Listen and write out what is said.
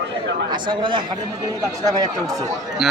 আশা করা যায় হাটের মধ্যে এই বাচ্চাটা ভাই একটা উঠছে।